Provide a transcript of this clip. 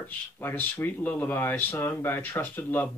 Like a sweet lullaby sung by a trusted loved